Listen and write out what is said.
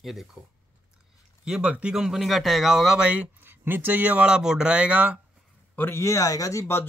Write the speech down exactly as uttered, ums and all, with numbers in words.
ये देखो, ये भक्ति कंपनी का टैग होगा भाई, नीचे ये वाला बॉर्डर आएगा और ये आएगा जी बाजू।